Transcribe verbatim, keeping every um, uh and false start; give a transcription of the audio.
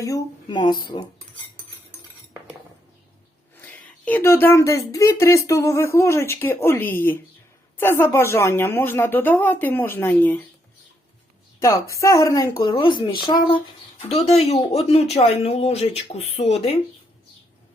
Масло. І додам десь дві-три столових ложечки олії. Це за бажанням, можна додавати, можна ні. Так, все гарненько розмішала. Додаю одну чайну ложечку соди.